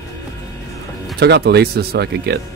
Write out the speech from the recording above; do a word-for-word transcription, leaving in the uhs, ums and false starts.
I took out the laces so I could get